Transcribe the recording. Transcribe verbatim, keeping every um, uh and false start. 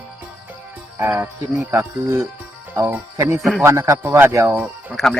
อ่าคลิปนี้ก็คือเอาแค่นี้สักก่อนนะครับ เพราะว่าเดี๋ยว มันค่ำ